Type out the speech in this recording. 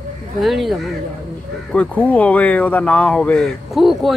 بھینی دا مینوں یاد نہیں۔ کوئی کھوہ ہووے، اوہدا ناں ہووے۔ کھوہ کوئی۔